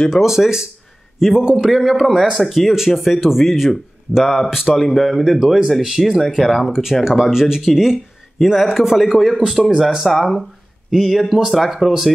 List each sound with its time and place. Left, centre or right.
0.2 s speech: centre
1.8 s speech: centre